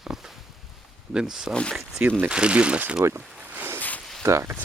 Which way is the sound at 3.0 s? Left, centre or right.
Right.